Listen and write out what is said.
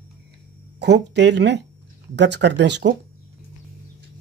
खूब तेल में गच कर दें इसको।